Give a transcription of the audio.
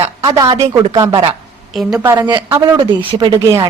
അതാദ്യം കൊടുക്കാൻ പറ എന്ന് പറഞ്ഞ് അവളോട് ദേഷ്യപ്പെടുകയാണ്.